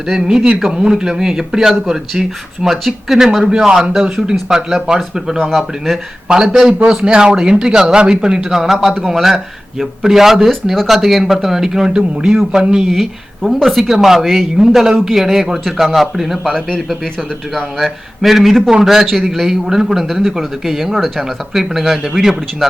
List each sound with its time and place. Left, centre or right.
0.2 s a man's voice: right
4.4 s a man's voice: centre
11.9 s a man's voice: right
12.9 s a man's voice: centre
16.6 s speech: centre
17.7 s a man's voice: centre
18.7 s a man's voice: centre